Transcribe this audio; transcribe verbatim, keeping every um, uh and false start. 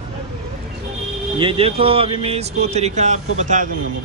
ये देखो, अभी मैं इसको तरीका आपको बता दूंगा।